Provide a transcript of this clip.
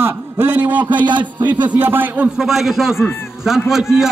Lenny Walker hier als drittes hier bei uns vorbeigeschossen. Dann folgt hier.